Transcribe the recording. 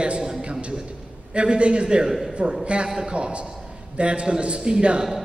Gas line come to it. Everything is there for half the cost. That's going to speed up.